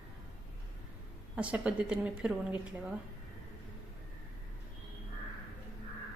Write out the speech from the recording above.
अशा पद्धतीने मी फिरवून घेतले बघा.